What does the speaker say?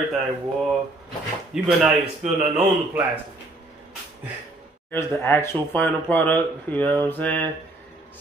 Everything, boy. You better not even spill nothing on the plastic. Here's the actual final product, you know what I'm saying?